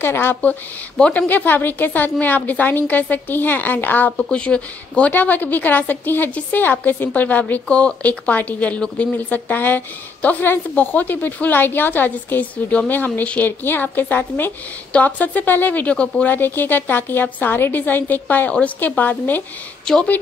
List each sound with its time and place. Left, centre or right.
0.0 s a woman's voice: left
4.2 s speech: centre
16.3 s speech: left
19.8 s a woman's voice: centre